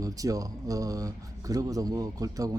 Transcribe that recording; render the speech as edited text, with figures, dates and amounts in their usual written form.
없지요. 그러고도 뭐 골다공.